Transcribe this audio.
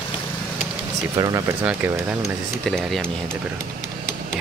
Si fuera una persona que de verdad lo necesite, le daría a mi gente, pero.